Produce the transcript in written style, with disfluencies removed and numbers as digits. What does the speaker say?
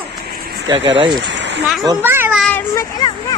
क्या कह रहा है ये? मैं हूँ बाय बाय, मैं चलाऊंगा।